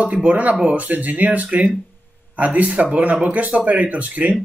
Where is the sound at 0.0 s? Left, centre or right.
Right.